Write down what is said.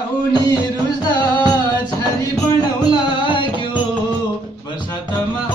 उनी रुच्दा छरी बनाउ लाग्यो बर्सातमा।